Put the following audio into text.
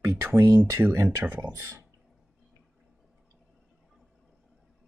between two intervals.